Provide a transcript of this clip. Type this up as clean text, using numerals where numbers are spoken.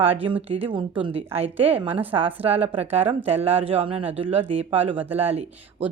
పాడ్యమి తిథి ఉంటుంది. అయితే మన శాస్త్రాల ప్రకారం తెల్లారుజామున నదుల్లో దీపాలు వదలాలి.